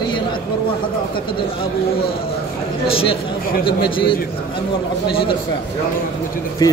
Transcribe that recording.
أكبر واحد أعتقد أبو الشيخ أبو عبد المجيد انور عبد المجيد الرفاعي. في.